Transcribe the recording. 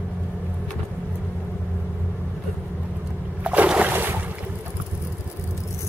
(no speech)